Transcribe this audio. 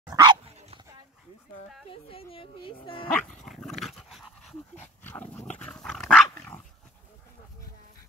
Köszönjük vissza!